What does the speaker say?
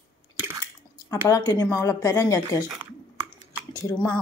Apalagi ini mau lebaran ya guys. Di rumah.